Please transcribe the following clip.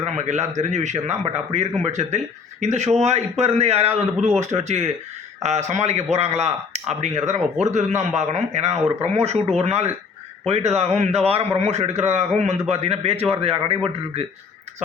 நமக்கு எல்லாம் தெரிஞ்ச விஷயம் தான். பட் அப்படி இருக்கும் பட்சத்தில் இந்த ஷோவை இப்போ இருந்தே யாராவது வந்து புது ஹோஸ்ட்டை வச்சு சமாளிக்க போகிறாங்களா அப்படிங்கிறத நம்ம பொறுத்து இருந்தால் பார்க்கணும். ஏன்னா ஒரு ப்ரொமோ ஷூட் ஒரு நாள் போயிட்டதாகவும் இந்த வாரம் ப்ரொமோஷன் எடுக்கிறதாகவும் வந்து பார்த்தீங்கன்னா பேச்சுவார்த்தை நடைபெற்றிருக்கு. ஸோ.